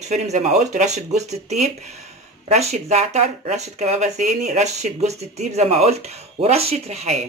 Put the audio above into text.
متفرم زي ما قلت، رشه جوز الطيب، رشه زعتر، رشه كبابه صيني، رشه جوز الطيب زي ما قلت، ورشه ريحان.